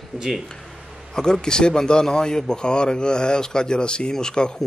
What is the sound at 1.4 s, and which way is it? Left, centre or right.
A man's voice, centre.